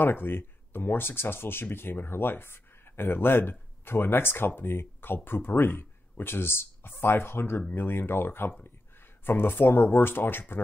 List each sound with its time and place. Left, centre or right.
0.0 s speech: left